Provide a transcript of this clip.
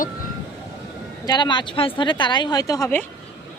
যারা মাছ ফাছ ধরে তারাই হয়তো হবে।